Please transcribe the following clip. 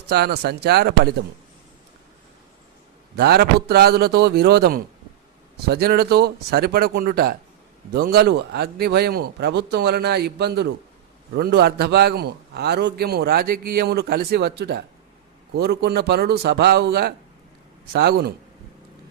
స్థాన సంచార ఫలితము. దారపుత్రాదులతో విరోధము, స్వజనులతో సరిపడకుండుట, దొంగలు, అగ్నిభయము, ప్రభుత్వం వలన ఇబ్బందులు, రెండు అర్ధభాగము, ఆరోగ్యము, రాజకీయములు కలిసి వచ్చుట, కోరుకున్న పనులు సబావుగా సాగును.